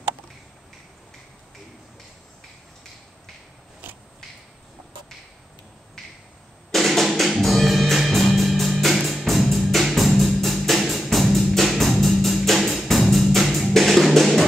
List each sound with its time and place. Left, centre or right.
6.7 s music: centre